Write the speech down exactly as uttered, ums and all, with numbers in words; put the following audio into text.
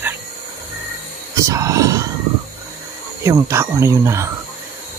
So, yung tao na yun na.